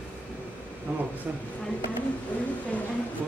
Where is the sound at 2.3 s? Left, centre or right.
Left.